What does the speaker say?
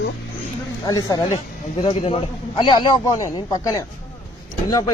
ಅಲ್ಲಿ ಸರ್, ಅಲ್ಲಿ ಅಲ್ಲಿ ಬಿದ್ದೋಗಿದೆ ನೋಡಿ. ಅಲ್ಲಿ ಅಲ್ಲೇ ಒಬ್ಬವನೇ, ನಿನ್ ಪಕ್ಕನೆ ಇನ್ನೊಬ್ಬ.